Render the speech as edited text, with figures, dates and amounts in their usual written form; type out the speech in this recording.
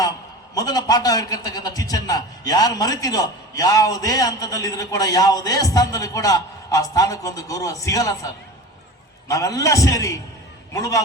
ಮೊದಲ ಪಾಠ ಹೇಳ್ಕೊಡ್ತಕ್ಕಂಥ ಟೀಚರ್ನ ಯಾರು ಮರಿತೀರೋ, ಯಾವುದೇ ಹಂತದಲ್ಲಿದ್ರು ಕೂಡ, ಯಾವುದೇ ಸ್ಥಾನದಲ್ಲಿ ಕೂಡ ಆ ಸ್ಥಾನಕ್ಕೊಂದು ಗೌರವ ಸಿಗಲ್ಲ ಸರ್. ನಾವೆಲ್ಲ ಸೇರಿ ಮುಳುಬಾಗ.